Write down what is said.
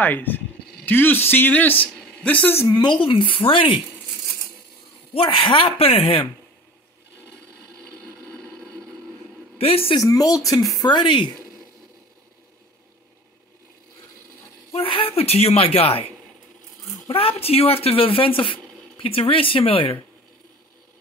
Guys, do you see this? This is Molten Freddy. What happened to him? This is Molten Freddy. What happened to you, my guy? What happened to you after the events of Pizzeria Simulator?